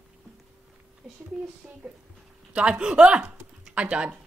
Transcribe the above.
There should be a secret. Died. Ah! I died.